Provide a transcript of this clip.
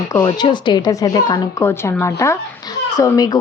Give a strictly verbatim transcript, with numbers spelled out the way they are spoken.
కనుక్కోవచ్చు, స్టేటస్ అయితే కనుక్కోవచ్చు అనమాట. సో మీకు.